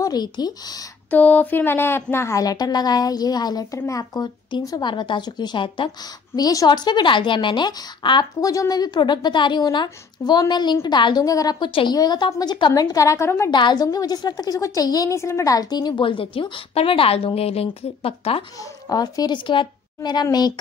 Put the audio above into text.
रही थी। तो फिर मैंने अपना हाइलाइटर लगाया। ये हाइलाइटर मैं आपको 300 बार बता चुकी हूँ शायद तक। ये शॉर्ट्स पे भी डाल दिया मैंने। आपको जो मैं भी प्रोडक्ट बता रही हूँ ना, वो मैं लिंक डाल दूँगी। अगर आपको चाहिए होगा तो आप मुझे कमेंट करा करो, मैं डाल दूँगी। मुझे ऐसा लगता है किसी को चाहिए ही नहीं, इसलिए मैं डालती ही नहीं, बोल देती हूँ, पर मैं डाल दूँगी लिंक पक्का। और फिर इसके बाद मेरा मेकअप।